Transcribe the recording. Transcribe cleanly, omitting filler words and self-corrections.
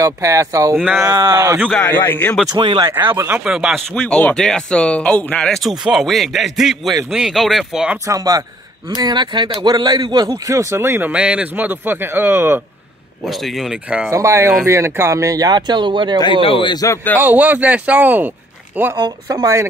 El Paso. No, you got like in between, like Albert. I'm finna buy Sweetwater. Odessa. Oh, nah, that's too far. We ain't, that's deep west. We ain't go that far. I'm talking about, man, I can't think. What a lady was who killed Selena, man. This motherfucking, what's the unit called? Somebody gonna be in the comment. Y'all tell her what that was. They know it's up there. Oh, what's that song? What, somebody in the